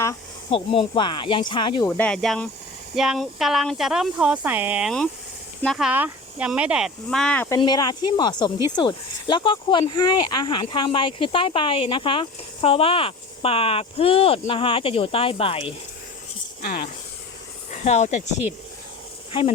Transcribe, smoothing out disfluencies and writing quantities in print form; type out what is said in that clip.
6 โมงกว่ายังเช้าอยู่แดดยังกำลังจะเริ่มทอแสง นะคะ ยังไม่แดดมากเป็นเวลาที่เหมาะสมที่สุด แล้วก็ควรให้อาหารทางใบคือใต้ใบนะคะ เพราะว่าปากพืชนะคะจะอยู่ใต้ใบ เราจะฉีด ให้มัน